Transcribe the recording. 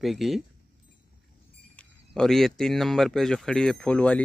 की। और ये 3 नंबर पे जो खड़ी है फूल वाली।